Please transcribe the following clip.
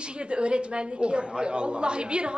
Şehirde öğretmenlik yapıyor. Hay Allah ya. Vallahi bir